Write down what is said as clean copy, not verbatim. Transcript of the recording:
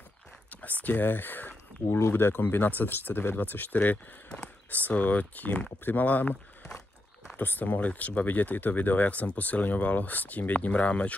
Z těch úlů, kde je kombinace 39-24 s tím Optimalem. To jste mohli třeba vidět i to video, jak jsem posilňoval s tím jedním rámečkem.